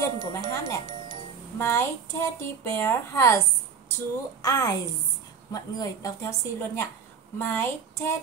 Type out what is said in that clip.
Của bài hát này. My teddy bear has two eyes. Mọi người đọc theo Si luôn nhỉ. My teddy.